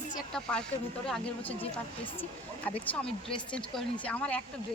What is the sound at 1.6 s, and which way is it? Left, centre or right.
Speech, left.